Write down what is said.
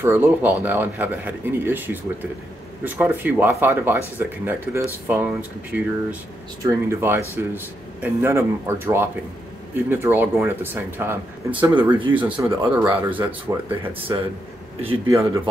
For a little while now and haven't had any issues with it. There's quite a few Wi-Fi devices that connect to this, phones, computers, streaming devices, and none of them are dropping, even if they're all going at the same time. And some of the reviews on some of the other routers, that's what they had said, is you'd be on a device.